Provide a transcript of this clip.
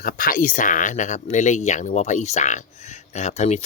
ครับพระอีสานะครับในเรียกอีกอย่างหนึ่งว่าพระอีสา นะครับท่านมี